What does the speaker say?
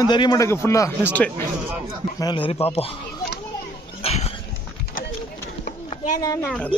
தெரிய மாட்டேங்குது, ஃபுல்லாக மிஸ்ட்டு. மேலே ஏறி பார்ப்போம்.